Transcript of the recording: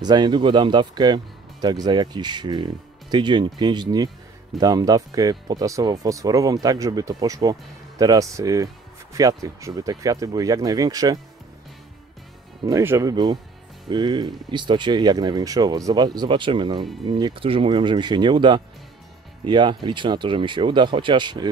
Za niedługo dam dawkę, tak za jakiś tydzień, 5 dni, dam dawkę potasowo-fosforową, tak żeby to poszło teraz w kwiaty, żeby te kwiaty były jak największe, no i żeby był w istocie jak największy owoc. Zobaczymy. No, niektórzy mówią, że mi się nie uda. Ja liczę na to, że mi się uda, chociaż